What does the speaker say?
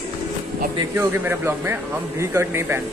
आप देखे होगे मेरे ब्लॉग में हम भी कट नहीं पहनते।